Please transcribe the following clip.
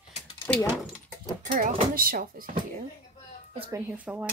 But yeah, her elf on the shelf is here. It's been here for a while.